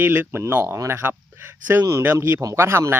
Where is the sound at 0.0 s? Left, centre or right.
Right.